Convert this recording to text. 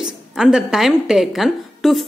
And the time taken to